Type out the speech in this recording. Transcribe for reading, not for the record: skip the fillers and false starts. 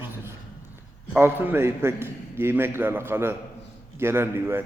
Altın ve ipek giymekle alakalı gelen rivayet.